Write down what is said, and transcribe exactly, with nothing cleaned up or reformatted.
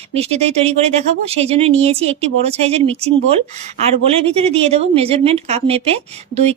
মিষ্টি দই তৈরি করে দেখাবো। সেই জন্য নিয়েছি একটি বড় সাইজের মিক্সিং বোল, আর বোলের ভিতরে দিয়ে দেবো মেজারমেন্ট কাপ মেপে দুই।